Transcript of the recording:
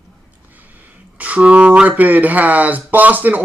Tripid has Boston,